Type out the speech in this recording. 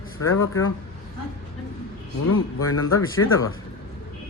Şuraya bakıyorum. Bunun boynunda bir şey de var.